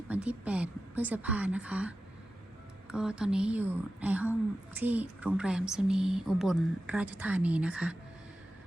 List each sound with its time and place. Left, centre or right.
0.1 s speech: centre